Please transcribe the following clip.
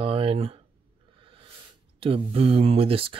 Do a boom with this.